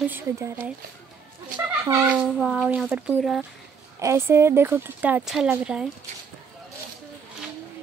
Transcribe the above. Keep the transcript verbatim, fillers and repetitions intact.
खुश हो जा रहा है। हाँ वाह, यहाँ पर पूरा ऐसे देखो कितना अच्छा लग रहा है।